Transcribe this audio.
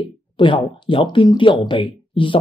背後有邊啲奧秘？